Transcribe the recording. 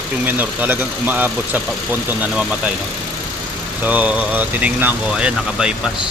Yung minor talagang umaabot sa punto na namamatay, no? So, tiningnan ko, ayan, naka-bypass.